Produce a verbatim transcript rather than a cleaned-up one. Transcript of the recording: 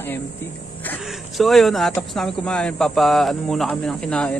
Empty. So ayun, ah, tapos namin kumain. Papa, ano muna kami ng kinain.